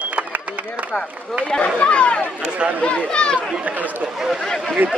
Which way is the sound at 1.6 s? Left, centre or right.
Left.